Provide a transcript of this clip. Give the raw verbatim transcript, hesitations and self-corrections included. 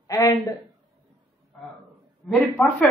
and uh, very perfect.